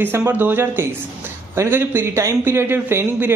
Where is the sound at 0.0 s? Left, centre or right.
Right.